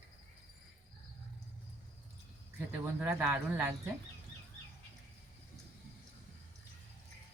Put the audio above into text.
খেতে বন্ধুরা দারুণ লাগছে।